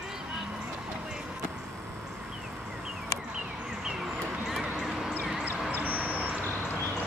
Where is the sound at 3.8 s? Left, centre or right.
Centre.